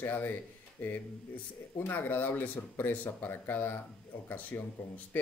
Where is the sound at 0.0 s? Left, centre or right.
Left.